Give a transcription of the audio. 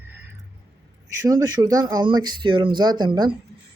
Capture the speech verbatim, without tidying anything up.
Şunu da şuradan almak istiyorum zaten ben.